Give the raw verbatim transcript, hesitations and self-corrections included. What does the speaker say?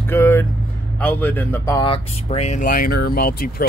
Good. Outlet in the box, brand liner, multi-pro.